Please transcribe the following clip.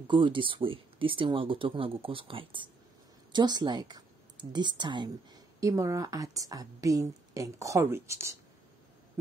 Go this way. This thing wey I go talk now go cause quiet. Just like this time, immoral acts are being encouraged.